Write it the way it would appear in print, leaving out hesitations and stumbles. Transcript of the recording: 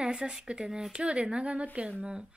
優しくてね、今日で長野県の。